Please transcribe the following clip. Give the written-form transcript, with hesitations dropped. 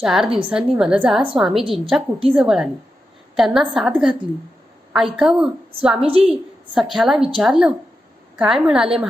4 दिवसांनी वनजा स्वामीजींच्या कुटीजवळ आली. त्यांना साद घातली. ऐकावं स्वामीजी, सख्याला विचारलं. काय म्हणाले?